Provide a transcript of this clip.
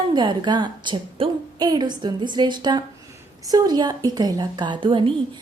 కంగారుగా చెప్తూ ఏడుస్తుంది శ్రేష్ఠ. సూర్య ఇక ఇలా కాదు అని.